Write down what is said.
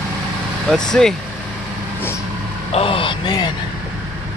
Let's see. Oh man.